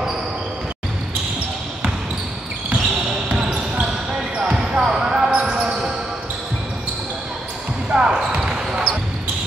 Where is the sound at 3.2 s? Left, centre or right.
Right.